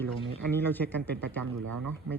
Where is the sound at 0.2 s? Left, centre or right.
Centre.